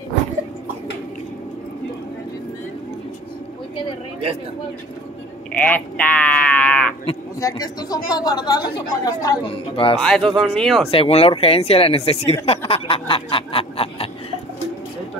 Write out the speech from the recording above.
Esta. O sea que estos son para guardarlos o para gastarlos. Ah, esos son míos. Según la urgencia, la necesidad.